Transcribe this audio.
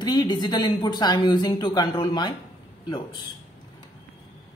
Three digital inputs I am using to control my loads.